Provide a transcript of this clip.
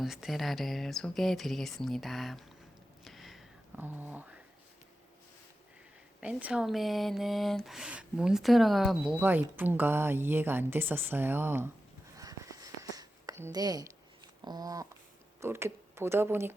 몬스테라를 소개해 드리겠습니다. 맨 처음에는 몬스테라가 뭐가 이쁜가 이해가 안 됐었어요. 근데 또 이렇게 보다 보니까.